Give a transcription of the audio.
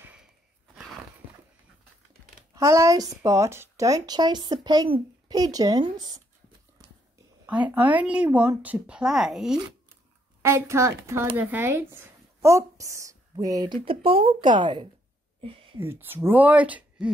Hello, Spot. Don't chase the pigeons. I only want to play. And turn the page. Oops, where did the ball go? It's right here.